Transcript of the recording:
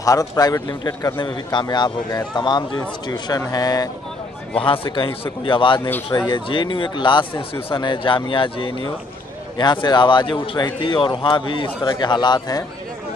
Bharat private limited करने में भी कामयाब हो गए हैं। तमाम जो इंस्टीट्यूशन हैं वहाँ से कहीं से कोई आवाज़ नहीं उठ रही है। जेएनयू एक लास्ट इंस्टीट्यूशन है, जामिया जेएनयू, यहाँ से आवाज़ें उठ रही थी और वहाँ भी इस तरह के हालात हैं।